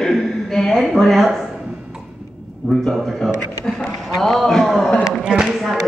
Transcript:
Then what else? Rinse out the cup. Oh, yeah, rinse out.